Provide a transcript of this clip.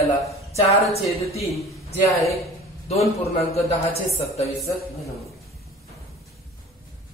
4/3 जे आहे 2.10/27 घनमूळ.